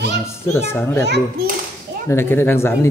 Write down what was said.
Rất là sáng, nó đẹp luôn. Đây là cái này đang dán.